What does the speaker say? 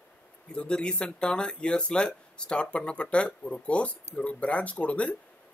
இது வந்து ரீசெண்டான இயர்ஸில் ஸ்டார்ட் பண்ணப்பட்ட ஒரு கோர்ஸ். இதோட பிரான்ச் கோடு வந்து